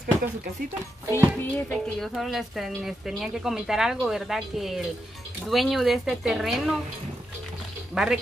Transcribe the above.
Respecto a su casita. Sí, fíjese que yo solo les tenía que comentar algo, ¿verdad? Que el dueño de este terreno va a